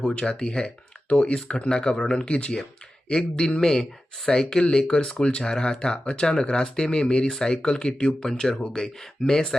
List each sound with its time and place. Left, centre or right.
0.0 s speech: left